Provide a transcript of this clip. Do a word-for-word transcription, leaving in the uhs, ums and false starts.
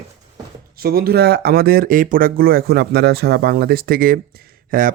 So বন্ধুরা, আমাদের এই প্রোডাক্টগুলো এখন আপনারা সারা বাংলাদেশ থেকে।